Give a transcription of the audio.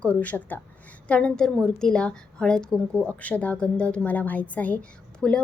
करू शकता. त्यानंतर मूर्तीला हळद, कुंकू, अक्षदा, गंध तुम्हाला व्हायचं आहे. फुलं.